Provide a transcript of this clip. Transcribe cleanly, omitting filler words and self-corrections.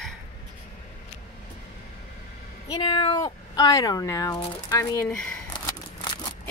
You know, I don't know. I mean,